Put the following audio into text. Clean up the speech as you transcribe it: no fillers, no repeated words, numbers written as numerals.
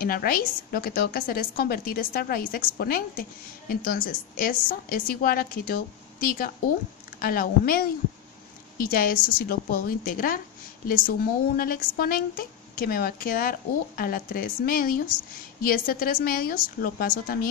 En la raíz. Lo que tengo que hacer es convertir esta raíz a exponente. Entonces, esto es igual a que yo diga u a la u medio. Y ya esto sí lo puedo integrar. Le sumo 1 al exponente, que me va a quedar u a la 3 medios. Y este 3 medios lo paso también.